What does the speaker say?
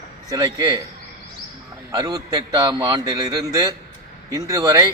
சிலைக்கு 68ஆம் ஆண்டிலிருந்து இன்று வரை.